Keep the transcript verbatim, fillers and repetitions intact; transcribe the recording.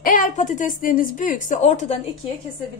Eğer patatesleriniz büyükse ortadan ikiye kesebilirsiniz.